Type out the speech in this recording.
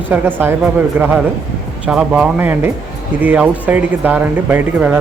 చూసారుగా సాయిబాబా విగ్రహాలు చాలా బాగున్నాయండి. ఇది అవుట్ సైడ్కి దారండి, బయటికి వెళ్ళ.